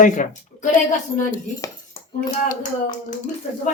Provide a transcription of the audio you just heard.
नाही का? कढई घासून आणली, पुन्हा मिक्सरचं.